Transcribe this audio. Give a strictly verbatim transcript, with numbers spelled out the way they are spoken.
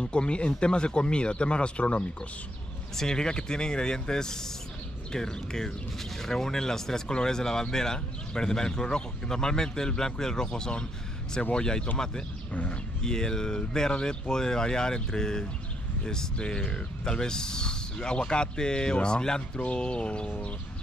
En, comi- en temas de comida, temas gastronómicos. Significa que tiene ingredientes que, que reúnen los tres colores de la bandera, verde, blanco y rojo. Que normalmente el blanco y el rojo son cebolla y tomate. Ah. Y el verde puede variar entre este, tal vez aguacate o Ya. cilantro o.